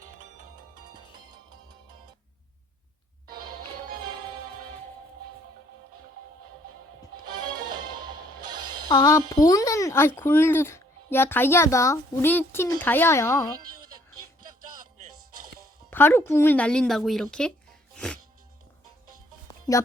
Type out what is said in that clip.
아, 보는, 아, 골드. 야, 다이아다. 우리 팀은 다이아야. 바로 궁을 날린다고, 이렇게? 야,